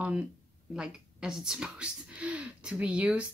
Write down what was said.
On like as it's supposed to be used.